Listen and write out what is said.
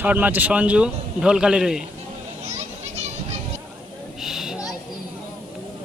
Shot মারছে সঞ্জু ঢোলখালির হয়ে।